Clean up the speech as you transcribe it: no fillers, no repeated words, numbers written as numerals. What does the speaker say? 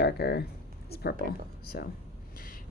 Darker is purple. So